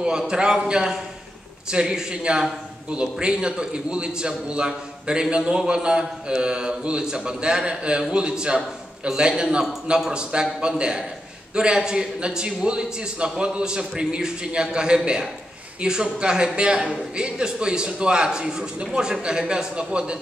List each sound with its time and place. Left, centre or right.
0.3 s a man's voice: centre